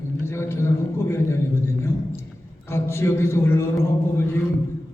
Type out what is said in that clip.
제가 계산 헌법위원장이거든요. 각 지역에서 올라오는 헌법을 지금